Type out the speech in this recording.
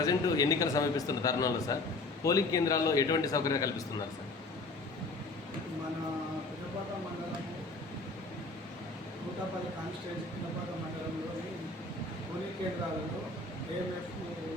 Present ఎన్నికలు సమీపిస్తున్న తరుణంలో సార్, పోలింగ్ కేంద్రాల్లో ఎటువంటి సౌకర్యాలు కల్పిస్తున్నారు సార్? మన పినపాక మండలము 110 కాన్స్టిట్యుయెన్సీ పినపాక మండలంలోని పోలింగ్ కేంద్రాలలో ఏఎంఎఫ్.